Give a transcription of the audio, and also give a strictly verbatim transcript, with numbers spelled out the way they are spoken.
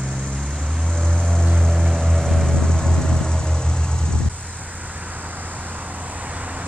(no speech)